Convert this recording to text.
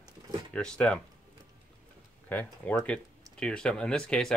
Your stem. Okay, work it to your stem. In this case, I